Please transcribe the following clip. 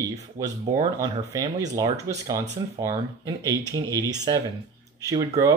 Was born on her family's large Wisconsin farm in 1887. She would grow